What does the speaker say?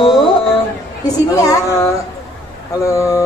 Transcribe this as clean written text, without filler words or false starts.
Di sini ya. Halo.